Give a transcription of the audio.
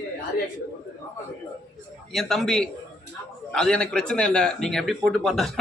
என் தம்பி, அது எனக்கு பிரச்சனை இல்லை. நீங்கள் எப்படி போட்டு பார்த்தா.